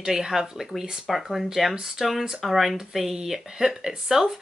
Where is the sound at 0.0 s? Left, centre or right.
Centre.